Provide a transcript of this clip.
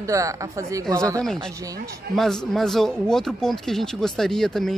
A fazer igual Exatamente. A gente. Mas o outro ponto que a gente gostaria também